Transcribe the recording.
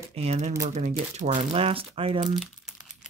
And then we're going to get to our last item.